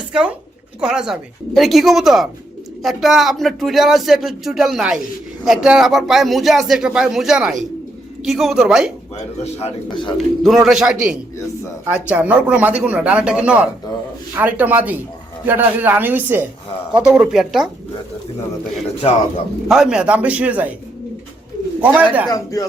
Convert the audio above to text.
Discount করা যাবে। এটা কি কবুতর? একটা আপনার টুইটার আছে, একটা টুইটার নাই, একটা আবার পায়ে মোজা আছে, একটা পায়ে মোজা নাই। কি কবুতর ভাই? বাইরে তো শার্টিং শার্টিং। দুটোটা শার্টিং। Yes sir. আচ্ছা, নর কোনো মাদি কোনো? ডানাটা কি নর? আর একটা মাদি। পিয়ারটা রানি হয়েছে? হ্যাঁ। কত বড় পিয়ারটা? 3000 টাকা এটা চাওয়া দাম। হয় মিয়া, দাম বেশি হয়ে যায়, কমায় দেন। একদম।